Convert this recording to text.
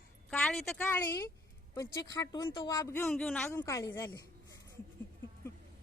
काळी तर काळी, पण चिक हाटून तो वाप घेऊन घेऊन अजून काळी झाली.